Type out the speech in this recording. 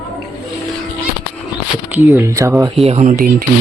তো কী হল, জাবা পাখি এখনও ডিম টিম।